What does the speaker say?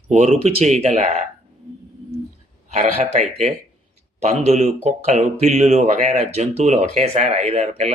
ఒరుపు చేయగల అర్హత అయితే పందులు, కుక్కలు, పిల్లులు వగైరా జంతువులు ఒకేసారి 5-6 పిల్లలు.